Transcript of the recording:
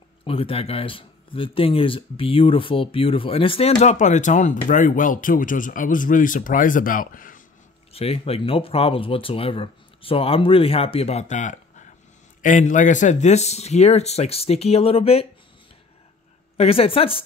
Look at that, guys. The thing is beautiful, beautiful. And it stands up on its own very well, too, which I was really surprised about. See, like no problems whatsoever. So I'm really happy about that. And like I said, this here, it's like sticky a little bit. Like I said, it's not